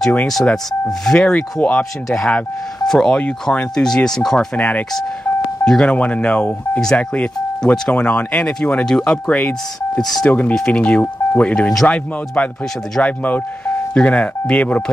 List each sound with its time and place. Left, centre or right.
0.8 s speech: centre
4.6 s speech: centre
11.7 s speech: centre
12.4 s speech: centre